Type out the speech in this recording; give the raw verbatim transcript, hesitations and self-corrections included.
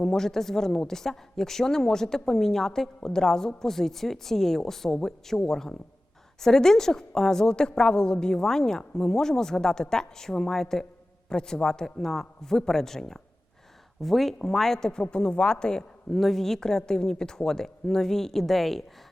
Ви можете звернутися, якщо не можете поміняти одразу позицію цієї особи чи органу. Серед інших золотих правил лобіювання ми можемо згадати те, що ви маєте працювати на випередження. Ви маєте пропонувати нові креативні підходи, нові ідеї.